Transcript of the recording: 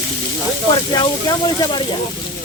ઉપર છે. આવું ક્યાં મળશે બારિયા?